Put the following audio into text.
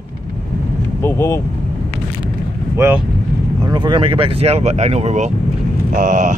Whoa, whoa, whoa. Well, I don't know if we're gonna make it back to Seattle, but I know we will.